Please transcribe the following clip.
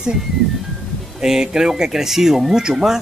Creo que he crecido mucho más.